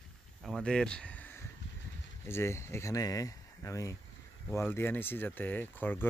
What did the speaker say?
আমাদের এই যে এখানে আমি ওয়াল দিয়ে নিছি যাতে খরগোশ।